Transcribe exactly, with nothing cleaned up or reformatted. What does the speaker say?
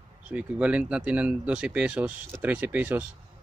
So equivalent natin ng dose pesos, trese pesos.